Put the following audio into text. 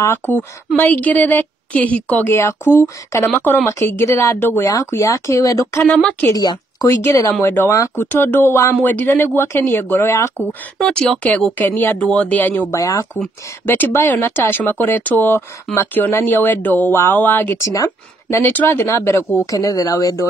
Aku maingĩrĩre kĩhiko gĩaku kana makorwo makĩingĩrĩra ndũgũ yaku ya kĩwendo kana makĩria kũingĩrĩra mwendwa waku, tondũ wamwendire nĩguo akenie ngoro yaku, no ti oke gũkenia andũ othe a nyũmba yaku. Betty Bayo na Tash makoretwo makĩonania wendo wao wa gĩtina, na nĩ tũrathiĩ na mbere gũkenerera wendo.